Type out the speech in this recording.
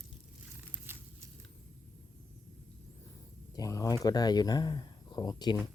อย่างน้อยก็ได้อยู่นะ ของกิน